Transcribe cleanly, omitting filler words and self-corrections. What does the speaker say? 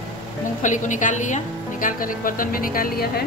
मूंगफली को निकाल लिया, निकाल कर एक बर्तन में निकाल लिया है।